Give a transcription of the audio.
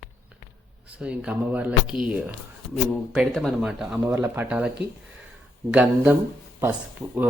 So ఇంకా అమ్మవార్లకి మేము పెడతామన్నమాట. అమ్మవార్ల పటాలకి గంధం, పసుపు.